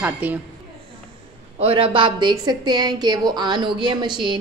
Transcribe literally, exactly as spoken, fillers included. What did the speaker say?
दिखाती हूँ। और अब आप देख सकते हैं कि वो ऑन हो गई है मशीन।